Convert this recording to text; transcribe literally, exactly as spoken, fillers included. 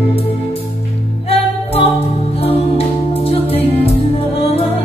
Em khóc thầm cho tình lỡ.